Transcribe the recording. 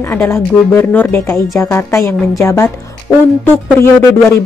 Adalah Gubernur DKI Jakarta yang menjabat untuk periode